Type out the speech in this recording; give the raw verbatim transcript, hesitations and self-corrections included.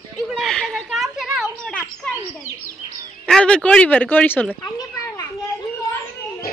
இவ்வளவு காமிச்சா அவங்களோட அக்கா வீடு அது. அது பாரு, கோழி பாரு, கோழி சொல்லு. அங்க பாருங்க.